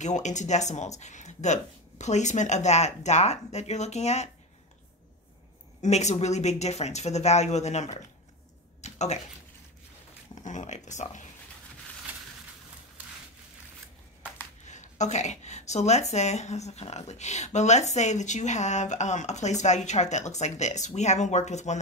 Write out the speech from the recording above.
Go into decimals. The placement of that dot that you're looking at makes a really big difference for the value of the number. Okay, let me wipe this off. Okay, so let's say, that's kind of ugly, but let's say that you have a place value chart that looks like this. We haven't worked with one